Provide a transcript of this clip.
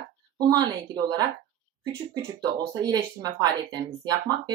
Bunlarla ilgili olarak küçük küçük de olsa iyileştirme faaliyetlerimizi yapmak ve